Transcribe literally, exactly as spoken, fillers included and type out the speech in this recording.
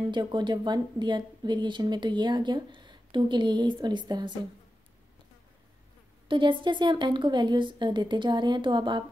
जब को जब वन दिया वेरिएशन में तो ये आ गया, टू के लिए ये इस और इस तरह से। तो जैसे जैसे हम एन को वैल्यूज़ देते जा रहे हैं तो अब आप।